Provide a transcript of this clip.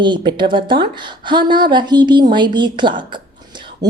பெற்றவர்தான் Hana ரஹீடி மைபி Clark.